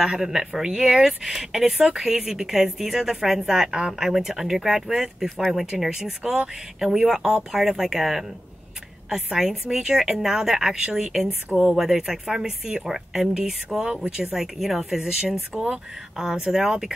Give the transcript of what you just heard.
I haven't met for years. And it's so crazy because these are the friends that I went to undergrad with before I went to nursing school, and we were all part of like a science major, and now they're actually in school, whether it's like pharmacy or MD school, which is like, you know, physician school. So they're all